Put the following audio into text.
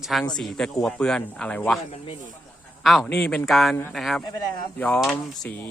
ช่างสีแต่กลัวเปื้อนอะไรวะ มันไม่หนี อ้าวนี่เป็นการนะครับ ไม่เป็นไรครับ ย้อมสี